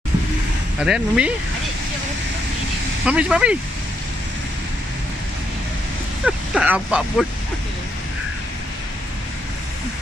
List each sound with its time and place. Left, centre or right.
0.8 s speech: centre
3.1 s speech: centre
6.2 s speech: centre